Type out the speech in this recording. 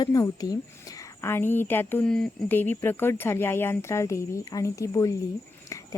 नव्हती आणि त्यातून देवी प्रकट झाली, आई अंतराळ देवी, आणि ती बोलली.